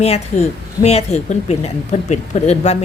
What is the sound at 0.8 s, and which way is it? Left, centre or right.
A woman's voice, left.